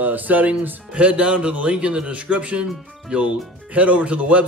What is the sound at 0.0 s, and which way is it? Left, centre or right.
Speech, centre.